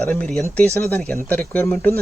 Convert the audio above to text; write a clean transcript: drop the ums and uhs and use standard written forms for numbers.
మీరు ఎంత వేసినా దానికి ఎంత రిక్వైర్మెంట్ ఉంది.